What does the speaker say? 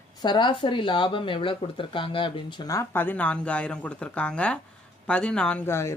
சராசரி லாபம் எவ்வளோ கொடுத்துருக்காங்க அப்படின்னு சொன்னால் 14,000 கொடுத்துருக்காங்க. 14,000.